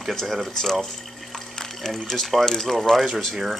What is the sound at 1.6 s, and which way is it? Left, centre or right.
Speech, centre.